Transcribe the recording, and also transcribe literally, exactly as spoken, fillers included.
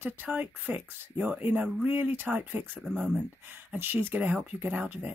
A tight fix. You're in a really tight fix at the moment, and she's gonna help you get out of it.